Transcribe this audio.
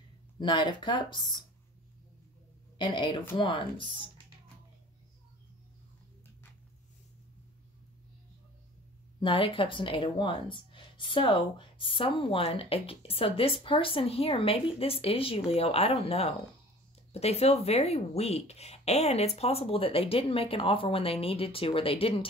Knight of Cups and Eight of Wands. Knight of Cups and Eight of Wands. So this person here, maybe this is you, Leo, I don't know. But they feel very weak, and it's possible that they didn't make an offer when they needed to, or they didn't